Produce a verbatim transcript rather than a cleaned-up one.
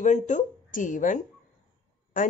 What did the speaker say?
One to T one.